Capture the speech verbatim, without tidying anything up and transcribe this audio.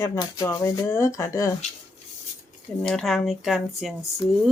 ปหน้าจอไว้เด้อค่ะเด้อ เป็นแนวทางในการเสี่ยงซื้อ